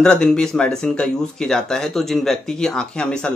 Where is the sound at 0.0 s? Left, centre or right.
Centre.